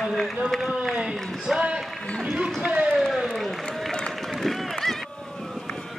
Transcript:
Number 9, Zach Newton.